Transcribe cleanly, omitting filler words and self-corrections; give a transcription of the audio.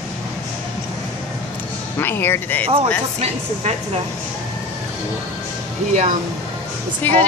My hair today is messy. I took Mittens to the vet today. Cool. He was You guys.